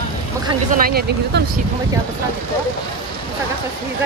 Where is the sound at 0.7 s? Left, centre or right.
Right.